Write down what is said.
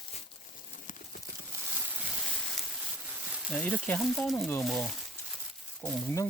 이렇게 한다는 거 뭐 꼭 먹는.